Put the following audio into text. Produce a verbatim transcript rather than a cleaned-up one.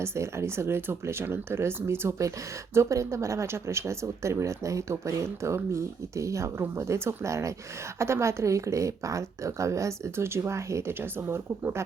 असेल आणि सगळे झोपल्याच्या नंतरच मी झोपेल. जोपर्यंत मला माझ्या प्रश्नाचं उत्तर मिळत नाही तोपर्यंत मी इथे ह्या रूममध्ये झोपणार नाही. आता मात्र इकडे पार्थ काव्या जो जीवा आहे त्याच्यासमोर खूप मोठा.